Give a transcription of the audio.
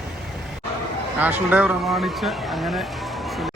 National day പ്രമാണിച്ച് അങ്ങനെ.